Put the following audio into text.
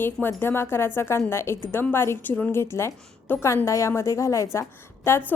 एक मध्यम आकाराचा कांदा एकदम बारीक चिरून घेतलाय, तो कांदा यामध्ये घालायचा. त्याच.